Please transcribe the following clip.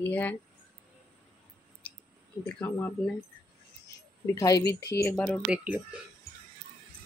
है, दिखाऊँ आपने, दिखाई भी थी, एक बार और देख लो।